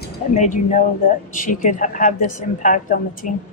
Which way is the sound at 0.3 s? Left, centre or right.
Left.